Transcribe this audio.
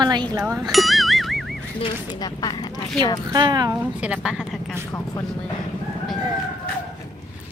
อะไรอีกแล้วอ่ะ ดูศิลปะหัตถกรรม หิวข้าว ศิลปะหัตถกรรมของคนเมือง